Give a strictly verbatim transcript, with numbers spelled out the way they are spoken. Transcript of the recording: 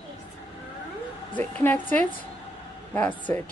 Is it connected? That's it.